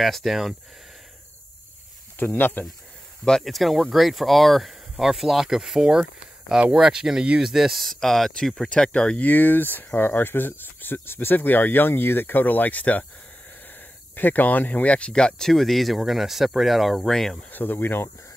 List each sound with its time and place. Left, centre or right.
0.0 s speech: centre
2.1 s speech: left
3.4 s speech: centre
7.8 s speech: centre
8.6 s speech: centre
9.3 s speech: left; by 15.5 s centre
15.5 s speech: centre
17.5 s speech: left